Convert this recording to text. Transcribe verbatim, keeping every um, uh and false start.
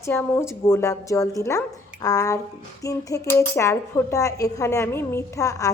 চামচ গোলাপ জল দিলাম, আর তিন থেকে চার ফোঁটা এখানে আমি মিঠা।